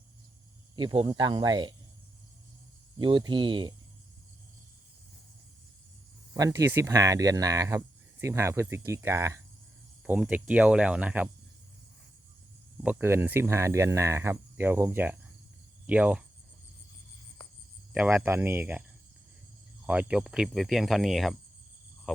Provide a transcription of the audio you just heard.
ที่ผมตั้งไว้ อยู่ที่ วันที่15เดือนหนาครับ15พฤศจิกา ผมจะเกี่ยวแล้วนะครับ บ่เกิน15เดือนหนาครับ เดี๋ยวผมจะ เกี่ยว แต่ว่าตอนนี้ก็ ขอจบคลิปไว้เพียงเท่านี้ครับ